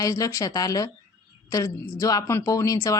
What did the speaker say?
लक्षात आलं. तर जो आपण 0.75 इंच.